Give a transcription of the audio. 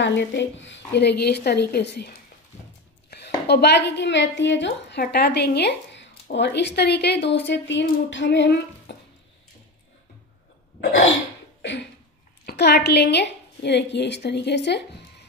लेते हैं। ये देखिए इस तरीके से। और बाकी की मेथी है जो हटा देंगे और इस तरीके 2 से 3 मुठा में हम काट लेंगे। ये देखिए इस तरीके से।